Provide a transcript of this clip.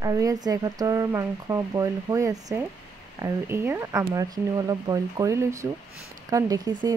আৰু ইয়াত জেগহঁতৰ মাংস বইল হৈ আছে আৰু এয়া আমাৰখিনিও অলপ বইল কৰি লৈছোঁ, কাৰণ দেখিছেই।